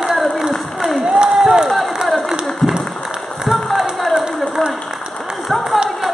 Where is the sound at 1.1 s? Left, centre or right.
Right.